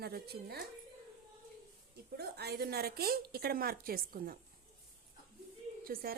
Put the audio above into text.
వచ్చిందా? ఇప్పుడు 5.5కి ఇక్కడ మార్క్ చేసుకుందాం. చూసారా?